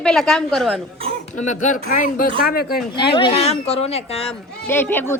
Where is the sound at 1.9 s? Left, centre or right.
Left.